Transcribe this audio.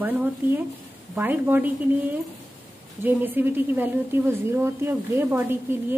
1 होती है। White body के लिए जो एमिसिविटी की वैल्यू होती है वो 0 होती है और ग्रे बॉडी के लिए